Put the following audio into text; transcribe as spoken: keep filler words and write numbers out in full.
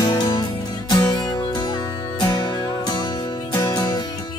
Dahil di mo na alam, pinipigilan.